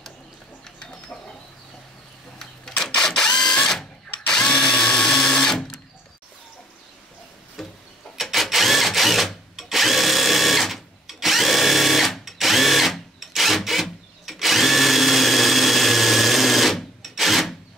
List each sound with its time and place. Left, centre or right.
0.7 s bird: left
2.7 s a sound: left
4.4 s drill: centre
7.6 s tick-tock: centre
8.2 s a sound: centre
9.6 s drill: centre